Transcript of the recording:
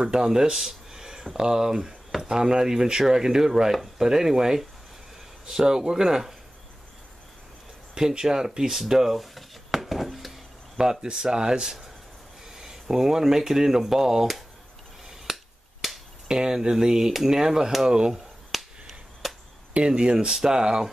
Done this. I'm not even sure I can do it right. But anyway, so we're gonna pinch out a piece of dough about this size. And we want to make it into a ball. And in the Navajo Indian style,